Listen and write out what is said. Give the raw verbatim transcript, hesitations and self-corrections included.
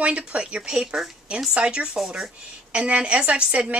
Going to put your paper inside your folder, and then, as I've said many